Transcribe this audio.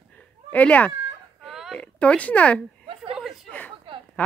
Эля, точно? Точно.